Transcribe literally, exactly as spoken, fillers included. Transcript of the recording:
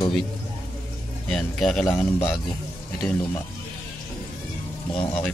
Wait. Ayan, kaya kailangan ng bago. Ito yung luma. Mukhang okay.